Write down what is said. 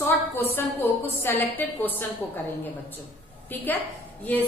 Short question को, कुछ selected question को करेंगे बच्चों, ठीक है। ये।